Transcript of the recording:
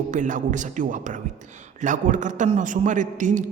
रोपे लागवडीसाठी वापरावीत. लागवड करताना सुमारे 3.